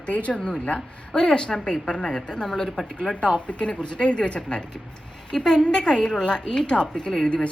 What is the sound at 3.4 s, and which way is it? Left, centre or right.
A woman's voice, left.